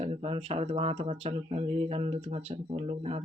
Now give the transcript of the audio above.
পরম সারদা মা তোমার চরণ প্রণাম, বিবেকানন্দ তোমার চরণ প্রণাম, লোকনাথ।